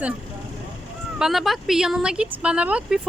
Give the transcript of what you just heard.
Bana bak bir yanına git. Bana bak bir.